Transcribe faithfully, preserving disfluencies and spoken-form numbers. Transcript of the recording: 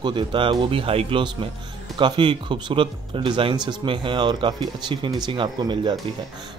देता है, वो भी हाई ग्लोस में। तो काफ़ी खूबसूरत डिज़ाइंस इसमें हैं और काफ़ी अच्छी फिनिशिंग आपको मिल जाती है।